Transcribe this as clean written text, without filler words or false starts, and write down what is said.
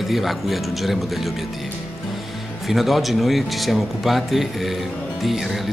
A cui aggiungeremo degli obiettivi. Fino ad oggi noi ci siamo occupati di realizzare.